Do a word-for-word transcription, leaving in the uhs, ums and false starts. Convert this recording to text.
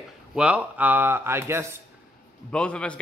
Well, uh, I guess both of us.